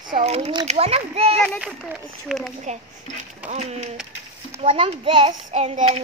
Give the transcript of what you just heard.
So we need one of this. Ganito po yung itsura niya. Okay. One of this, and then